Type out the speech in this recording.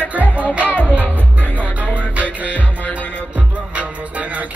When I go and vacay, I might run up the Bahamas. And I